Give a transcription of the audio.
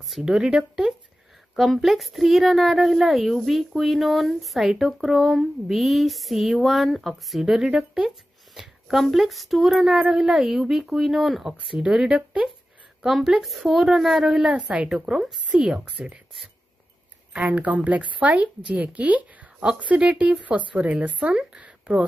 ଅକ୍ସିଡୋରିଡକ୍ଟେଜ। Complex 3ର ନାଁ ରହିଲା ubiquinone cytochrome bc1 oxidoreductase। Complex 2ର ନାଁ ରହିଲା ୟୁବିକ୍ୱିନୋନ୍ ଅକ୍ସିଡୋରିଡକ୍ଟେଜ। କମ୍ପ୍ଲେକ୍ସ 4ର ନାଁ ରହିଲା cytochrome c oxidase and complex 5, ଯିଏକି ଅକ୍ସିଡେଟିଭ ଫସ୍ଫୋରିଲେସନ।